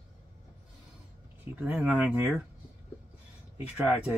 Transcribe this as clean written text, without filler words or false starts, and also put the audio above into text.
Keep it in line here. Please try to.